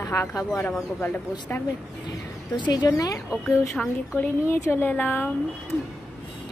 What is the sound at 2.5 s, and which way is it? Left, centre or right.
Speech, left.